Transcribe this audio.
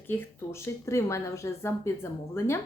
Таких тушей. Три в мене вже під замовлення.